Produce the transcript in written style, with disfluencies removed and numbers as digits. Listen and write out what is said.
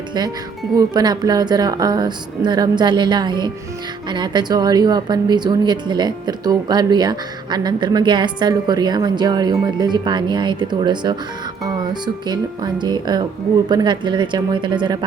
घेतलं आहे. गूळ पण आपला जरा नरम झालेला आहे आणि आता जो अळीव आपण भिजवून घेतलेला आहे तर तो घालूया आणि नंतर मग गॅस चालू करूया. म्हणजे अळीवमधलं जे पाणी आहे ते थोडंसं सुकेल, म्हणजे गूळ पण घातलेलं त्याच्यामुळे त्याला जरा.